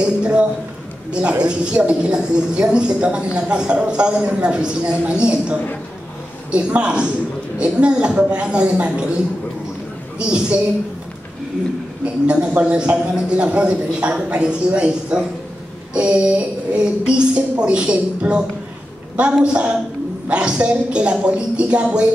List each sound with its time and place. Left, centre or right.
0.0 s speech: centre
12.0 s speech: centre